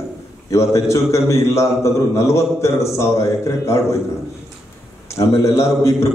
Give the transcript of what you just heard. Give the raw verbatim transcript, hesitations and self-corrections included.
ಇವತ್ತು ಹೆಚ್ಚು ಕಮ್ಮಿ ಇಲ್ಲ ಅಂತಂದ್ರು ನಲವತ್ತೆರಡು ಸಾವಿರ ಎಕರೆ ಕಾಡು ಹೋಯ್ತು. ಆಮೇಲೆ ಎಲ್ಲರೂ ಬಿ.